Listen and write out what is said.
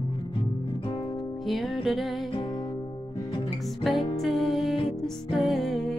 Here today and expected to stay.